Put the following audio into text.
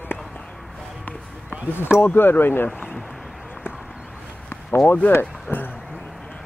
This is all good right now. All good.